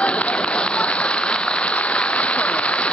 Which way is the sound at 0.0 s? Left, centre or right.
Left.